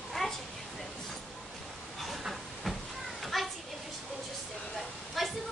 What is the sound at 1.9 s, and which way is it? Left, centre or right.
Children playing, centre.